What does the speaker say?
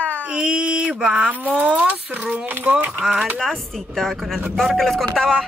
Y vamos rumbo a la cita con el doctor que les contaba.